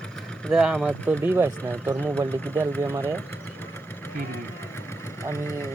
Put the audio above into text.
যে আমার তো ডিভাইস নাই, তোর মোবাইলটা কি দেলবি আমারে? আমি।